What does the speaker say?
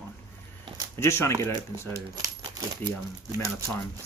I'm just trying to get it open so with the amount of time.